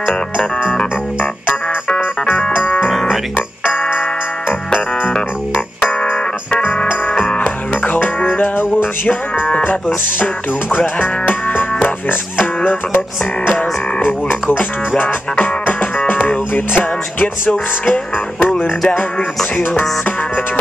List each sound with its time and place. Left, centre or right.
5.1 s music: left
7.1 s music: left
7.8 s music: left
8.4 s music: left
10.1 s music: left
10.8 s music: left
12.1 s speech: left
13.5 s music: left
15.4 s music: left
17.5 s music: left